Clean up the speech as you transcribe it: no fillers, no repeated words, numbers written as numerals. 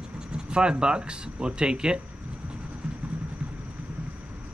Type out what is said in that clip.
$5. We'll take it.